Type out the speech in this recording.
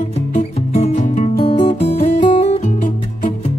(no speech)